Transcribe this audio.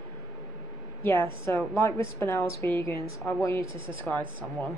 Yeah, so like with Spinel's Vegans, I want you to subscribe to someone.